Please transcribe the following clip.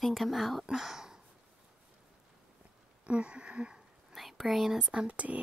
Think I'm out. Mm-hmm. My brain is empty.